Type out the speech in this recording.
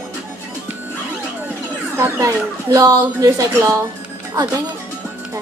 Stop dying. Lol. There's like lol. Oh, dang it.